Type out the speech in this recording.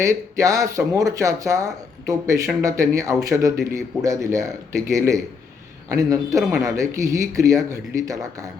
त्या समोरच्याचा तो पेशंटला त्यांनी औषधं दिली, पुड्या दिल्या, ते गेले आणि नंतर म्हणाले की ही क्रिया घडली त्याला काय?